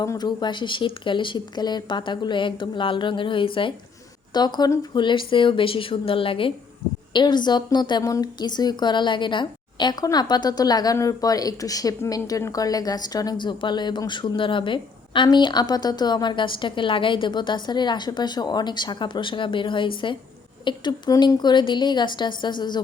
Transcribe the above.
রূপ আসে শীতকালে। শীতকালের পাতাগুলো একদম লাল রঙের হয়ে যায়, তখন ফুলের চেয়েও বেশি সুন্দর লাগে। এর যত্ন তেমন কিছুই করা লাগে না। এখন আপাতত লাগানোর পর একটু শেপ মেনটেন করলে গাছটা অনেক ঝোপালো এবং সুন্দর হবে। আমি আপাতত আমার গাছটাকে লাগাই দেবো। তাছাড়া এর আশেপাশে অনেক শাখা প্রশাখা বের হয়েছে, একটু প্রুনিং করে দিলেই গাছটা আস্তে আস্তে।